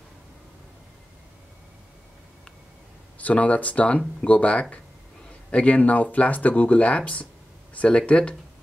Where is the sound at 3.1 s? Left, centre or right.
Left.